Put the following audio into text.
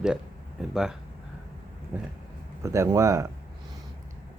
เนี่ยเห็นปะ นะแสดงว่า